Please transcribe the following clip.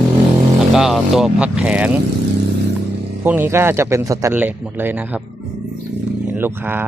แล้วก็ตัวพักแขน พวกนี้ก็จะเป็นสแตนเลสหมดเลยนะครับ เห็นลูกค้า